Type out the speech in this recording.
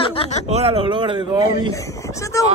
Hola, los bloggers de Domi. Yo tengo.